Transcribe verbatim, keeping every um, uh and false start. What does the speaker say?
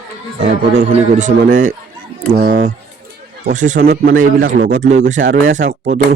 আহ, প্ৰদৰ্শনী কৰিছে মানে প্ৰচেছনত মানে এইবিলাক লগত লৈ গৈছে। আৰু এয়া চাওক প্ৰদৰ্শনী।